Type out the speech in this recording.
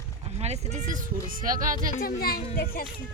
আমার সেটি সে সরষে গাছ। দেখে আসি।